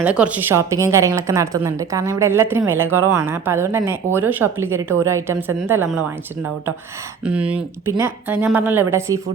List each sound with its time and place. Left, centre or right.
0.0 s a woman's voice: centre
7.3 s a woman's voice: centre